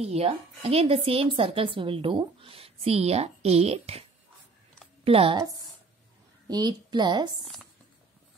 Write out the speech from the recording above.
Here again the same circles we will do. See here, 8 plus 8 plus.